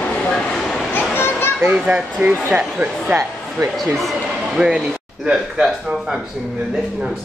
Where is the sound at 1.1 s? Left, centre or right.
Left.